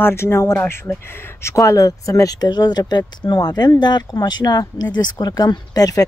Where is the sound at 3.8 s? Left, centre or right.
Left.